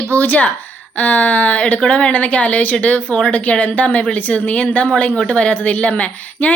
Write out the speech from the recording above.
പൂജ എടുക്കണോ വേണ്ടെന്നൊക്കെ ആലോചിച്ചിട്ട് ഫോൺ എടുക്കുകയാണ്. എന്താ അമ്മ വിളിച്ചത്? നീ എന്താ മോളെ ഇങ്ങോട്ട് വരാത്തത്? ഇല്ല അമ്മ, ഞാൻ